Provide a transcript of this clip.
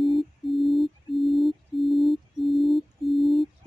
(no speech)